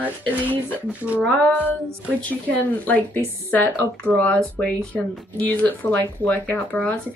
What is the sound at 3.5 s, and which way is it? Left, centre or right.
Speech, left.